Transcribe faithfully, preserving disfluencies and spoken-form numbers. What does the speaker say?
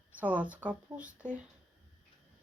Салат з капусти.